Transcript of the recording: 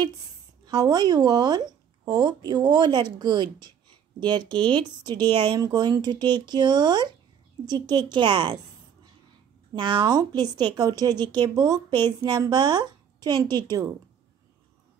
Kids, how are you all? Hope you all are good. Dear kids, today I am going to take your GK class. Now, please take out your GK book, page number 22.